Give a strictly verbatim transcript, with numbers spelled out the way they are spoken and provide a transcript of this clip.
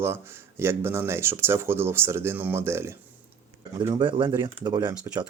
Якби на неї, щоб це входило всередину моделі. Моделюємо в Блендері, додаємо спочатку.